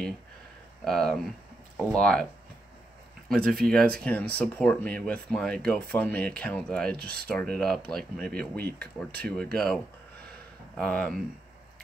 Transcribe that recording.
A lot is if you guys can support me with my GoFundMe account that I just started up like maybe a week or two ago.